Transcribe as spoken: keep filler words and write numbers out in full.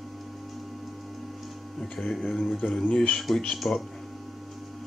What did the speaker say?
Okay, and we've got a new sweet spot.